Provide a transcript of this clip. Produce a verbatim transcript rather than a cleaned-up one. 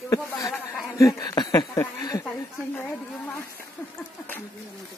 Ieu mah baheula K K N teh. K K N teh caricing we di imah.